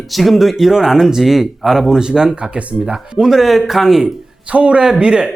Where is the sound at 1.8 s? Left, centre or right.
Centre.